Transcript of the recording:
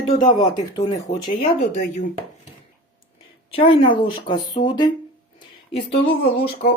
Додавати, хто не хоче, я додаю чайна ложка соди і столова ложка.